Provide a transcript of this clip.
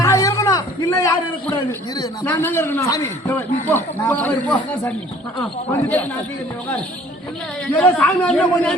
நான் இருக்கணும், இல்ல யாரும் இருக்கக்கூடாது. நான் தாங்க இருக்கணும். சாமி. நீ போ, போ, போ. சாமி. வந்துட்டேன். ஏதோ சாமி கொஞ்சம்.